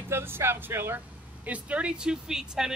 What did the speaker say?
Of this travel trailer is 32 feet 10